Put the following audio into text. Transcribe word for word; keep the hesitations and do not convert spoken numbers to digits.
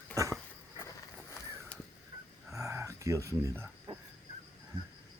아, 귀엽습니다.